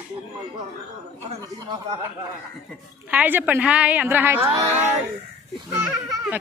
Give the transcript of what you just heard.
Hi చెప్పండి. Hi అందరూ hi.